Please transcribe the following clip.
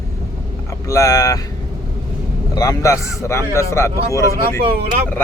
आपला रामदास, रामदास राहतो बोरजमध्ये.